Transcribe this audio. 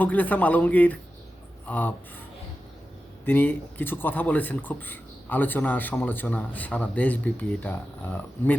ফখরুল ইসলাম আলমগীর তিনি কিছু কথা বলেছেন, খুব আলোচনা সমালোচনা সারা দেশব্যাপী এটা।